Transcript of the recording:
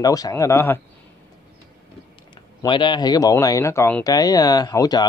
Đấu sẵn ở đó thôi. Ngoài ra thì cái bộ này nó còn cái hỗ trợ.